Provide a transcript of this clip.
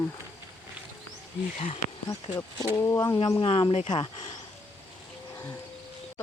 นี่ค่ะมะเขือพวงงามๆเลยค่ะ